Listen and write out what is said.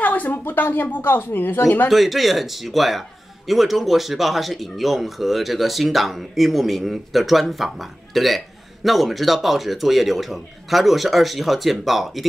他为什么不当天不告诉你们说你们？对，这也很奇怪啊，因为《中国时报》它是引用和这个新党郁慕明的专访嘛，对不对？那我们知道报纸的作业流程，它如果是21号见报，一定。